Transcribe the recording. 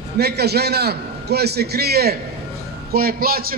Neka žena koja se krije, koja je plaćena.